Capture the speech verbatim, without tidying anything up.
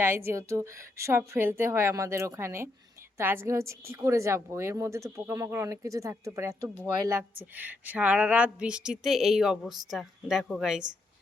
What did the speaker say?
যেহেতু সব ফেলতে হয় আমাদের ওখানে। তো আজকে হচ্ছে কি করে যাব, এর মধ্যে তো পোকামাকড় অনেক কিছু থাকতে পারে, এত ভয় লাগছে। সারা রাত বৃষ্টিতে এই অবস্থা দেখো গাইস।